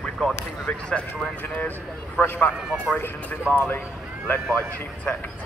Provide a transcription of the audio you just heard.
We've got a team of exceptional engineers, fresh back from operations in Mali, led by Chief Tech.